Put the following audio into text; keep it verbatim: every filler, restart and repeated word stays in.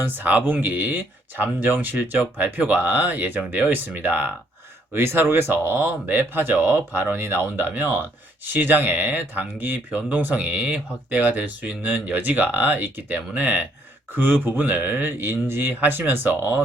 사 분기 잠정 실적 발표가 예정되어 있습니다. 의사록에서 매파적 발언이 나온다면 시장의 단기 변동성이 확대가 될 수 있는 여지가 있기 때문에 그 부분을 인지하시면서.